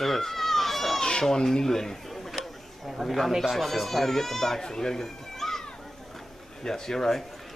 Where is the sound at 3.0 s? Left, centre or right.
Centre.